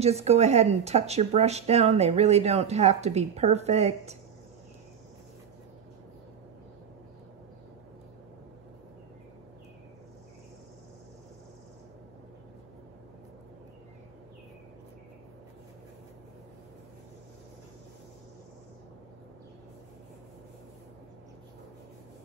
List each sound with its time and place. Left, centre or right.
0.0 s speech: right